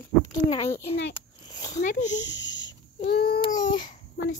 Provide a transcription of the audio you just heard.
Good night. Good night. Good night, baby. Wanna